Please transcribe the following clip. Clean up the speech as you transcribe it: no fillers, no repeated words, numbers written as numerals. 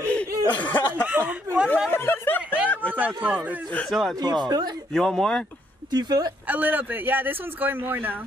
What level is it? It's at 12. It's still at 12. You feel it? You want more? Do you feel it? A little bit. Yeah, this one's going more now.